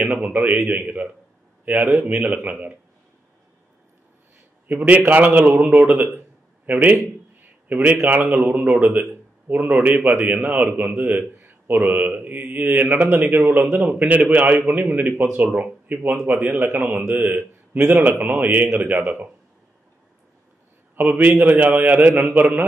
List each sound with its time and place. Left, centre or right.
0.0 s a man's voice: right
4.6 s a man's voice: right
6.1 s a sound: right
7.6 s a man's voice: right
20.9 s a man's voice: right